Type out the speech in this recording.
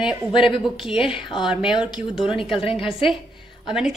मैंने उबर अभी बुक की है और मैं और क्यू दोनों निकल रहे हैं घर से। और मैंने।